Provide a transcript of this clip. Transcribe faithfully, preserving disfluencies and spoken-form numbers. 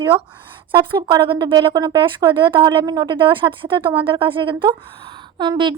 দিও। সাবস্ক্রাইব করো কিন্তু বেল আইকনে প্রেস করে দিও, তাহলে আমি নোটে দেওয়ার সাথে সাথে তোমাদের কাছে কিন্তু।